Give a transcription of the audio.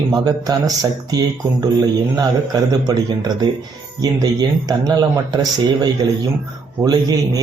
மகத்தான சக்தியை கொண்டுள்ள எண்ணாக கருதப்படுகின்றது. இந்த எண் தன்னலமற்ற சேவைகளையும் உலகில்.